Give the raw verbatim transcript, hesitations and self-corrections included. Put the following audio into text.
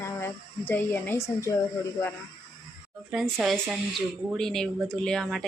હવે જઈએ નહીં સંજુ હવે થોડીક વારમાં. તો ફ્રેન્ડ્સ, હવે સંજુ ગોળીને એવું બધું લેવા માટે.